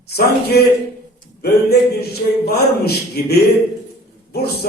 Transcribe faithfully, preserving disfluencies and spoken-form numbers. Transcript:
Sanki böyle bir şey varmış gibi Bursa.